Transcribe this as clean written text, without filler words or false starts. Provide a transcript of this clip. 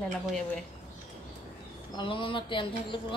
বয়ে বয়ে। ভালো মামা টাইম থাকলে।